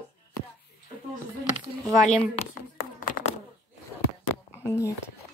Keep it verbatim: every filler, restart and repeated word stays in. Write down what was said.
Валим. Нет.